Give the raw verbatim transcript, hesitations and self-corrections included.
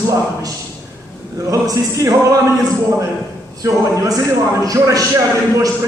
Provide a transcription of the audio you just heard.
Златовищі. Сільський голова мені дзвонить сьогодні. Василь Іванович, вчора ще один дощ.